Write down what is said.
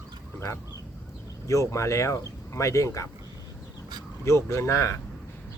นะครับ โยกมาแล้วไม่เด้งกลับ โยกเดินหน้า